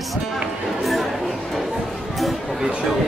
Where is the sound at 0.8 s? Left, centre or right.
Centre.